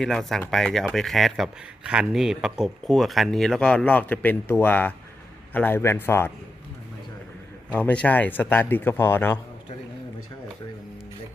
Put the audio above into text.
ที่เราสั่งไปจะเอาไป cast กับคันนี้ประกบคู่กับคันนี้ แล้วก็รอกจะเป็นตัว อะไรแวนฟอร์ด ไม่ใช่ครับไม่ใช่ อ๋อไม่ใช่สตาร์ดิกก็พอเนาะ ใช่ไม่ใช่ใช่มันเล็ก